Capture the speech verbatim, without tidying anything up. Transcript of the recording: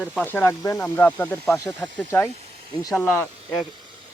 পাশে রাখবেন, আমরা আপনাদের পাশে থাকতে চাই ইনশাল্লাহ। এক।